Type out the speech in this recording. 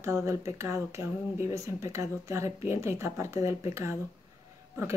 Del pecado, que aún vives en pecado, te arrepientes y te apartes del pecado. Porque